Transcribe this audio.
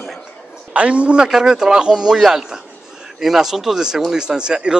Hay una carga de trabajo muy alta en asuntos de segunda instancia y los